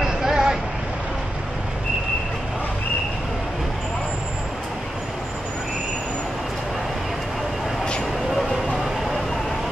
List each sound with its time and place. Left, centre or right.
0.0 s vehicle: centre